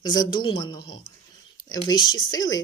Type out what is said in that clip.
задуманого. Вищі сили.